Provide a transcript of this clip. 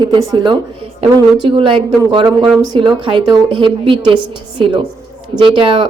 ছিল এবং লুচিগুলো একদম গরম গরম ছিল, খাইতেও হেভি টেস্ট ছিল, যেটা।